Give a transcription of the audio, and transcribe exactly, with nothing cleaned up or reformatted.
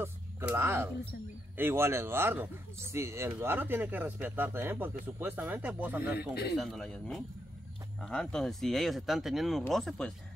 Claro. E igual Eduardo. Sí, Eduardo tiene que respetar también porque supuestamente vos andás conquistando a la Yasmín. Ajá, entonces si ellos están teniendo un roce, pues.